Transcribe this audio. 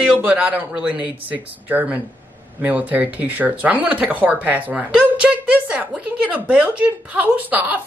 Deal, but I don't really need 6 German military t-shirts, so I'm going to take a hard pass on that. Dude, check this out. We can get a Belgian post office.